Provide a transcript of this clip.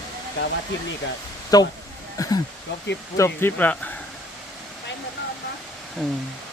กาว่าทริปนี้ก็ จบ จบทริป จบทริปละ ไปหมดแล้ว อืม